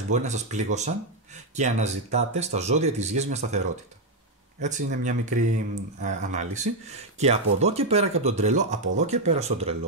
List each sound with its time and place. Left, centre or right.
0.1 s speech: centre